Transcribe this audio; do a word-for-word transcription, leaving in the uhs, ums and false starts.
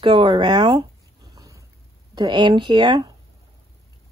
Go around the end here.